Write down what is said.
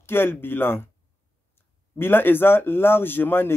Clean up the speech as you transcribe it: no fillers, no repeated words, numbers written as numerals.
Quel bilan? Bilan eza largement.